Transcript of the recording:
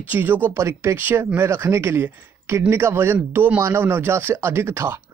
चीजों को परिप्रेक्ष्य में रखने के लिए, किडनी का वजन दो मानव नवजात से अधिक था।